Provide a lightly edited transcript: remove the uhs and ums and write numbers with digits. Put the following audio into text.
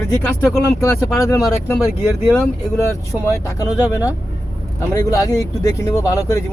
যে কাজটা করলাম, ক্লাসে পাড়া দিলাম আর 1 নম্বর গিয়ার দিলাম, এগুলোর সময় তাকানো যাবে না। আমরা এগুলো আগে একটু দেখে নেবো ভালো করে।